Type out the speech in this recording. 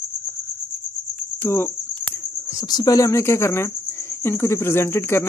तो सबसे पहले हमने क्या करना है, इनको रिप्रेजेंटेड करना।